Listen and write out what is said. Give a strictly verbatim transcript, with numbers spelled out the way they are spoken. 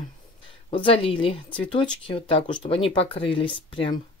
Вот залили цветочки вот так вот, чтобы они покрылись прям.